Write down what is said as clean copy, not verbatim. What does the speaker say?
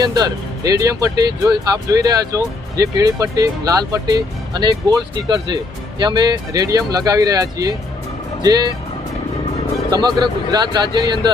અંદર રેડિયમ પટ્ટી જો આપ જોઈ રહ્યા છો, જે પીળી પટ્ટી, લાલ પટ્ટી અને એક ગોળ સ્ટીકર છે, એ અમે રેડિયમ લગાવી રહ્યા છીએ, જે સમગ્ર ગુજરાત રાજ્યની અંદર.